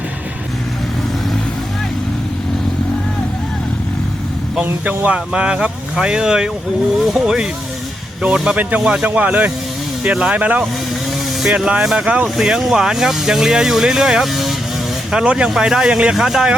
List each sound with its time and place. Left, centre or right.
4.6 s speech: right
11.3 s speech: centre
15.1 s speech: centre